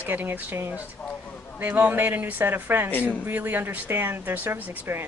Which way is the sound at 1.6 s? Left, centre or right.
Right.